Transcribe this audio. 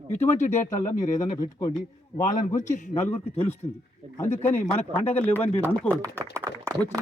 ఇటువంటి డేట్లలో మీరు ఏదైనా పెట్టుకోండి, వాళ్ళని గురించి నలుగురికి తెలుస్తుంది. అందుకని మనకు పండగలు లేవని మీరు అనుకోవద్దు. వచ్చిన.